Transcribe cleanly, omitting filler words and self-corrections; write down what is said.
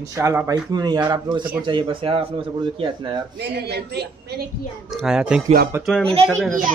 इंशाअल्लाह भाई, क्यों नहीं यार, आप लोगों का सपोर्ट चाहिए बस यार, आप लोगों का सपोर्ट तो किया इतना यार। मैंने किया। हाँ यार thank you, आप बच्चों ने कर रहे हैं।